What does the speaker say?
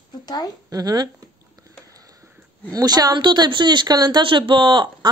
Tutaj? Mhm. Musiałam tutaj przynieść kalendarze, bo